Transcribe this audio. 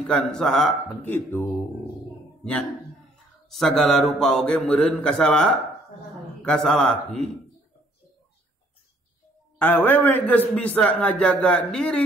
Saha begitu nya. Sagala rupa oge meureun kasalaki. Awewe geus bisa ngajaga diri.